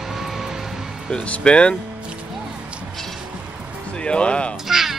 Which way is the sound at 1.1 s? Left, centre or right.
Centre.